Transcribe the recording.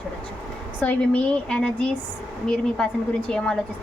చూడొచ్చు. సో ఇవి మీ ఎనర్జీస్. మీరు మీ పర్సన్ గురించి ఏం ఆలోచిస్తున్నారు?